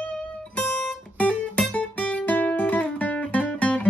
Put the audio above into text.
(no speech)